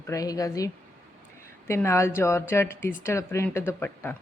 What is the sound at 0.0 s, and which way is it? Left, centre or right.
Speech, centre.